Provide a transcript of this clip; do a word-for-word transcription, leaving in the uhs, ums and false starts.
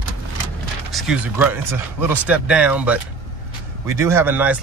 Excuse the grunt, it's a little step down, but we do have a nice